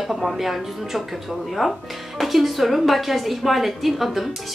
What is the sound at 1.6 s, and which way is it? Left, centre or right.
Speech, centre.